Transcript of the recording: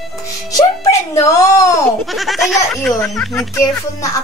Syempre, no! Kaya yun, nag-careful na.